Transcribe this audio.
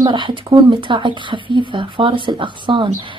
راح تكون متاعك خفيفة، فارس الأغصان.